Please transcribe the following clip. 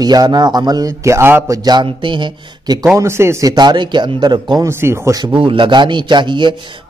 अमल कि आप जानते हैं कि कौन से सितारे के अंदर कौन सी खुशबू लगानी चाहिए।